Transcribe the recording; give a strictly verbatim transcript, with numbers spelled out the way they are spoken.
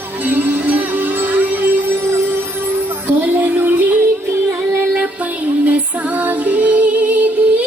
కొలను నీటి అలల పైన సాగేది.